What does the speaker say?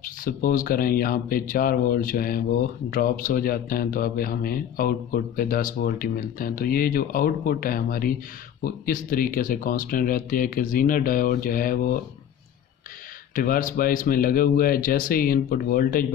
Suppose करें यहाँ पे 4 वोल्ट जो हैं वो ड्रॉप्स हो जाते हैं, तो अब हमें आउटपुट पे 10 वोल्ट ही मिलते हैं। तो ये जो आउटपुट है हमारी वो इस तरीके से कांस्टेंट रहती है कि ज़ीनर डायोड जो है वो रिवर्स बायस में लगे हुआ है, जैसे ही इनपुट वोल्टेज।